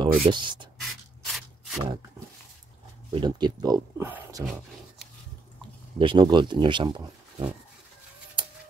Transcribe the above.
Our best, but we don't get gold. So there's no gold in your sample. So.